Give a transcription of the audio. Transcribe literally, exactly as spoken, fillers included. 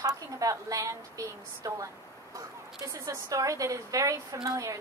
Talking about land being stolen. This is a story that is very familiar.